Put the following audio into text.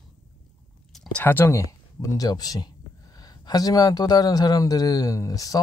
자정에 문제 없이. 하지만 또 다른 사람들은.